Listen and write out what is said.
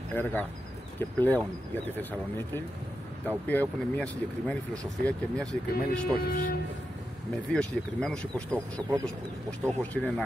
Έργα και πλέον για τη Θεσσαλονίκη, τα οποία έχουν μια συγκεκριμένη φιλοσοφία και μια συγκεκριμένη στόχευση. Με δύο συγκεκριμένους υποστόχους. Ο πρώτος υποστόχος είναι να